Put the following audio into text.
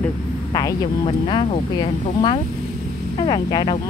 Được tại vùng mình nó thuộc về thành phố mới, nó gần chợ đầu.